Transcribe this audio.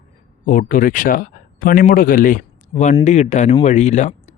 Autorickshaw പണിമുടക്കല്ലേ, വണ്ടി കിട്ടാനും വഴിയില്ല.